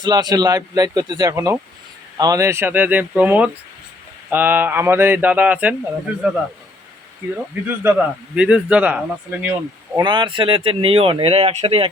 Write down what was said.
আসে live light করতেছে এখনো। আমাদের সাথে যে প্রমোদ, আমাদের এই দাদা আছেন, বিদুষ দাদা। কি যেন? বিদুষ দাদা। বিদুষ দাদা। ওনার ছেলে নিয়ন। ওনার ছেলে হচ্ছে নিয়ন। এরা একসাথে।